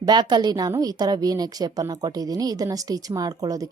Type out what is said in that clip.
ಬ್ಯಾಕಲ್ಲಿ ನಾನು ಈ ಥರ ವಿ ನೆಕ್ ಶೇಪನ್ನು ಕೊಟ್ಟಿದ್ದೀನಿ. ಇದನ್ನು ಸ್ಟಿಚ್ ಮಾಡ್ಕೊಳ್ಳೋದಕ್ಕೆ.